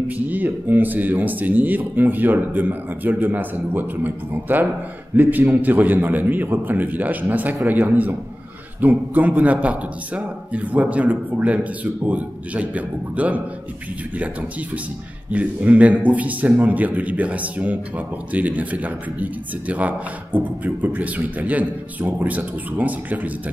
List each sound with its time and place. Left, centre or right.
0.3 s a man's voice: right
15.3 s a man's voice: centre
20.3 s a man's voice: right